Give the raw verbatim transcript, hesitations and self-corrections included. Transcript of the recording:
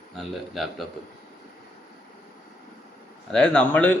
നല്ല ലാപ്ടോപ്പ്. അതായത് നമ്മൾ.